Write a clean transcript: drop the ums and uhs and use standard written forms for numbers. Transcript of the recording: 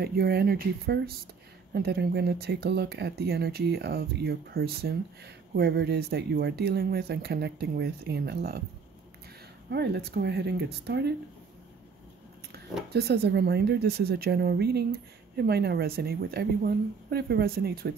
At your energy first, and then I'm going to take a look at the energy of your person, whoever it is that you are dealing with and connecting with in love. All right, let's go ahead and get started. Just as a reminder, this is a general reading. It might not resonate with everyone, but if it resonates with